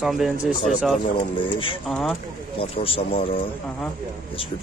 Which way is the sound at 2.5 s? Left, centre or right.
Left.